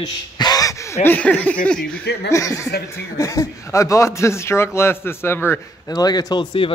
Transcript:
F-350. We can't remember if it's a 17 or 18. I bought this truck last December, and like I told Steve,